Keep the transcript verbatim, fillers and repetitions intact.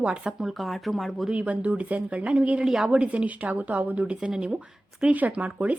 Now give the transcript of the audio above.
WhatsApp ಮೂಲಕ order ಮಾಡ್ಬೋದು ಈ ಒಂದು ಡಿಸೈನ್ಗಳನ್ನ. ನಿಮಗೆ ಇದರಲ್ಲಿ ಯಾವ ಡಿಸೈನ್ ಇಷ್ಟ ಆಗುತ್ತೋ ಆ ಒಂದು ಡಿಸೈನ್ ನೀವು ಸ್ಕ್ರೀನ್ಶಾಟ್ ಮಾಡ್ಕೊಳ್ಳಿ.